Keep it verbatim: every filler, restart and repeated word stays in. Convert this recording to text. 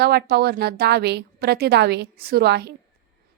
वाटपावरनं दावे प्रतिदावे सुरू आहेत.